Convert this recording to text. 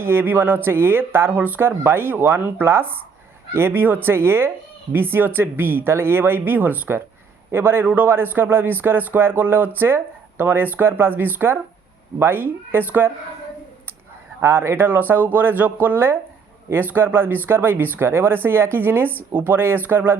A B মানে হচ্ছে এ, তার whole square by one plus A B হচ্ছে এ, বিসি হচ্ছে বি, তাহলে A by B whole square। এবারে root over A square plus B square square করলে হচ্ছে তোমার A square plus B square by A square। আর এটা লসাগু করে যোগ করলে A square plus B square by B square। এবারে সেই একই জিনিস, উপরে এ স্কোয়ার প্লাস।